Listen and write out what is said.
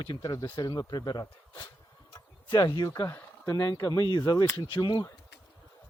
Потім треба все одно прибирати. Ця гілка тоненька, ми її залишимо чому?